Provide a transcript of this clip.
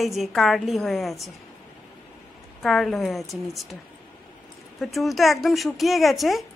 এই যে কার্লি হয়ে আছে, কার্ল হয়ে আছে নিচটা। তো চুল তো একদম শুকিয়ে গেছে।